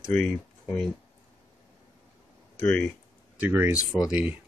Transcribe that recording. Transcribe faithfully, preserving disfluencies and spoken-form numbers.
three point three degrees for the